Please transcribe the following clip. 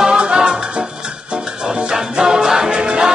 Bossa nova.